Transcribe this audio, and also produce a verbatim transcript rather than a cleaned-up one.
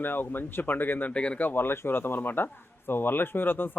ఒక మంచి పండుగ ఏంటంటే కనుక వరలక్ష్మి వ్రతం అనమాట. సో వరలక్ష్మి వ్రతం.